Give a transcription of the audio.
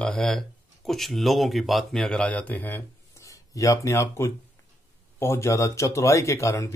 है। कुछ लोगों की बात में अगर आ जाते हैं या अपने आप को बहुत ज़्यादा चतुराई के कारण।